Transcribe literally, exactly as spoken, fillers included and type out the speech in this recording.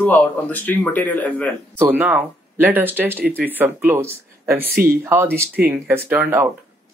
Throughout on the string material as well. So now let us test it with some clothes and see how this thing has turned out.